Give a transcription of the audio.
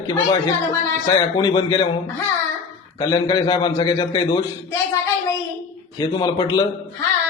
की बाबा हे माहिती झालं मला. सह्या कोणी बंद केल्या म्हणून? हा. कल्याण काळे साहेबांचा याच्यात काही दोष? त्याचा काही नाही. हे तुम्हाला पटलं? हा.